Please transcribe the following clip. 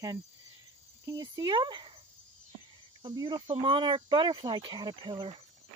Can you see them? A beautiful monarch butterfly caterpillar.